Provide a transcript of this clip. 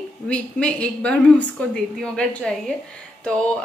Week में एक बार मैं उसको देती हूँ अगर चाहिए तो।